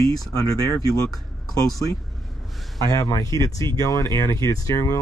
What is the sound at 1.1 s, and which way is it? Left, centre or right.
Speech, centre.